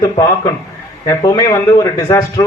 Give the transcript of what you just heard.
பார்க்கணும். எப்பவுமே வந்து ஒரு டிசாஸ்டரோ.